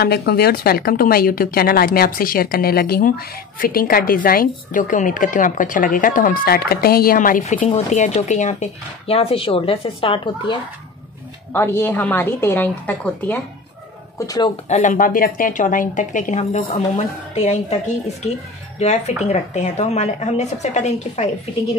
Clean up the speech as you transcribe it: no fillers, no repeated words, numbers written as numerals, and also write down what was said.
अस्सलाम viewers, welcome to my YouTube channel. आज मैं आपसे शेयर करने लगी हूँ फिटिंग का डिज़ाइन, जो कि उम्मीद करती हूँ आपको अच्छा लगेगा। तो हम स्टार्ट करते हैं। ये हमारी फिटिंग होती है जो कि यहाँ से शोल्डर से स्टार्ट होती है और ये हमारी 13 इंच तक होती है। कुछ लोग लंबा भी रखते हैं 14 इंच तक, लेकिन हम लोग अमूमन 13 इंच तक ही इसकी जो है फिटिंग रखते हैं। तो हमने सबसे पहले इनकी फिटिंग की।